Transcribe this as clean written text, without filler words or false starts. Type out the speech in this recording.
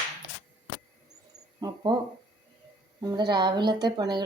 അപ്പോൾ നമ്മുടെ രാവിലത്തെ പണികൾ.